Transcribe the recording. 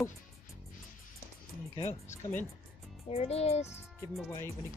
There you go. It's coming. Here it is. Give him a wave when he